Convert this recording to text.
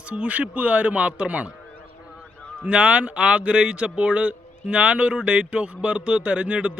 സൂക്ഷിപ്പുകാർ മാത്രമാണ്. ഞാൻ ആഗ്രഹിച്ചപ്പോൾ ഞാനൊരു date of birth തിരഞ്ഞെടുത്ത്.